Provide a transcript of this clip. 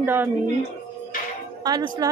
Dami. Halos lahat.